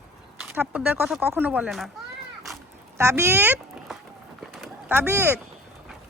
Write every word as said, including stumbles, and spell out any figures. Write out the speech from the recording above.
থাপ্পড় দেওয়ার কথা কখনো বলে না। তাবিদ, তাবিদ।